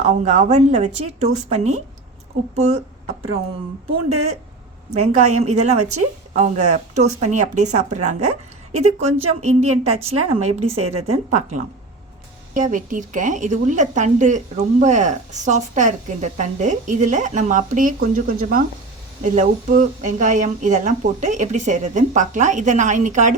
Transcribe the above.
அவங்க அவனில் வச்சு டோஸ்ட் பண்ணி உப்பு, அப்புறம் பூண்டு, வெங்காயம் இதெல்லாம் வச்சு அவங்க டோஸ்ட் பண்ணி அப்படியே சாப்பிட்றாங்க. இது கொஞ்சம் இந்தியன் டச்சில் நம்ம எப்படி செய்கிறதுன்னு பார்க்கலாம். வெட்டியிருக்கேன். இது உள்ள தண்டு ரொம்ப சாஃப்டாக இருக்குது. இந்த தண்டு இதில் நம்ம அப்படியே கொஞ்சம் கொஞ்சமாக இதில் உப்பு, வெங்காயம் இதெல்லாம் போட்டு எப்படி செய்கிறதுன்னு பார்க்கலாம். இதை நான் இன்றைக்கி.